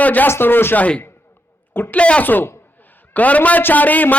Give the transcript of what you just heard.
जास्त रोष आहे. कुठलेही असो कर्मचारी.